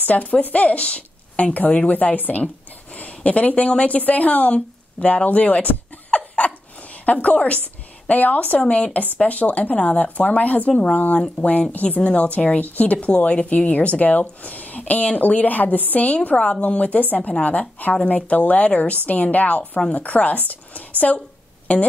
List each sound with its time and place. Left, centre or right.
0.0 s a woman's voice: left
5.0 s a sound: left
8.1 s speech: left
11.4 s speech: left
11.7 s a woman's voice: left
17.3 s speech: left